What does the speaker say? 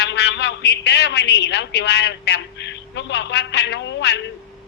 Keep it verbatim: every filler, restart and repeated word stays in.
ำห้ามเว้าผิดเด้อมื้อนี้เราสิว่าจำหนูบอกว่าคันหนูอัน